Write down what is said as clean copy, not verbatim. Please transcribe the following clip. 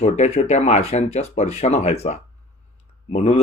छोट्या छोट्या माशांच्या स्पर्शानं व्हायचा. म्हणून.